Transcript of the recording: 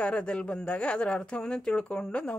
ಬಂದಾಗ ಅದರ ಅರ್ಥವನ್ನು ತಿಳ್ಕೊಂಡು ನಾವು.